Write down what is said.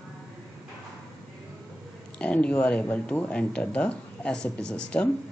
And you are able to enter the SAP system.